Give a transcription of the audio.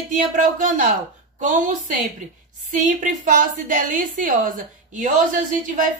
Para o canal, como sempre, simples, fácil e deliciosa. E hoje a gente vai